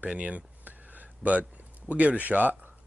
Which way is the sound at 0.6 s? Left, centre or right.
Right.